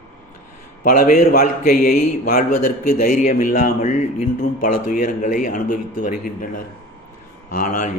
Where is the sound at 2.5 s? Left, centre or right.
Left.